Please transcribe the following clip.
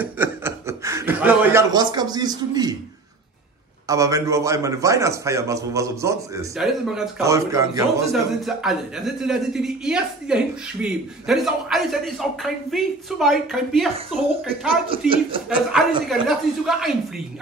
Aber Jan Roskamp siehst du nie. Aber wenn du auf einmal eine Weihnachtsfeier machst, wo was umsonst ist. Das ist immer ganz klar. Wolfgang, Jan Roskamp. Da sind sie alle. Da sind die die Ersten, die da hinten schweben. Das ist auch alles, das ist auch kein Weg zu weit, kein Berg zu hoch, kein Tal zu tief. Das ist alles egal, lass sich sogar einfliegen.